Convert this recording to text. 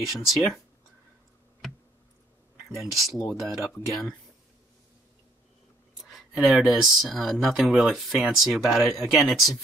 Here. Then just load that up again. And there it is. Nothing really fancy about it. Again, it's